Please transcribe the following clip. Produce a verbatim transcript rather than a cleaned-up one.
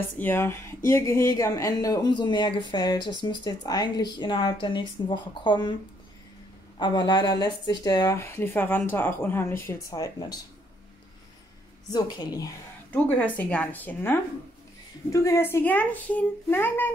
Dass ihr ihr Gehege am Ende umso mehr gefällt. Es müsste jetzt eigentlich innerhalb der nächsten Woche kommen. Aber leider lässt sich der Lieferant da auch unheimlich viel Zeit mit. So, Kelly, du gehörst hier gar nicht hin, ne? Du gehörst hier gar nicht hin. Nein, nein.